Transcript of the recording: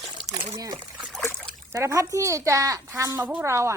พวกเนี้ย สารพัดที่จะทำมาพวกเราอ่ะ